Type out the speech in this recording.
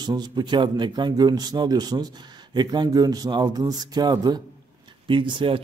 Bu kağıdın ekran görüntüsünü alıyorsunuz. Ekran görüntüsünü aldığınız kağıdı bilgisayar